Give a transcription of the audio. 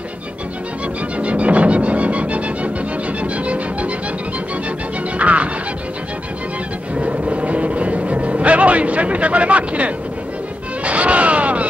E voi inseguite quelle macchine! Ah!